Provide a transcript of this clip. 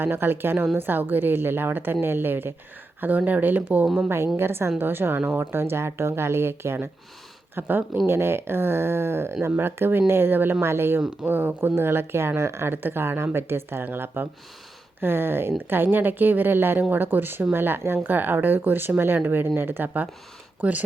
കളിക്കാനോ ഒന്നും സൗകര്യമില്ലല്ലോ, അവിടെ തന്നെയല്ലേ ഇവർ. അതുകൊണ്ട് എവിടെയെങ്കിലും പോകുമ്പം ഭയങ്കര സന്തോഷമാണ്, ഓട്ടവും ചാട്ടവും കളിയൊക്കെയാണ്. അപ്പം ഇങ്ങനെ നമ്മൾക്ക് പിന്നെ ഇതേപോലെ മലയും കുന്നുകളൊക്കെയാണ് അടുത്ത് കാണാൻ പറ്റിയ സ്ഥലങ്ങൾ. അപ്പം കഴിഞ്ഞിടയ്ക്ക് ഇവരെല്ലാവരും കൂടെ കുരിശുമല, ഞങ്ങൾക്ക് അവിടെ ഒരു കുരിശുമലയുണ്ട് വീടിനടുത്ത്. അപ്പം കുരിശ്.